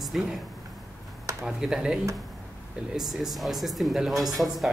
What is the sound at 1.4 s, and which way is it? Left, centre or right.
Speech, centre.